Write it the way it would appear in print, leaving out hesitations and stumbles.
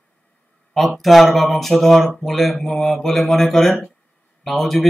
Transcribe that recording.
অবতার বা বংশধর বলে মনে করেন। নাউজুবিল্লাহ।